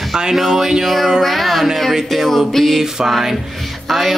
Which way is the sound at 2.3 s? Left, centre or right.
Centre.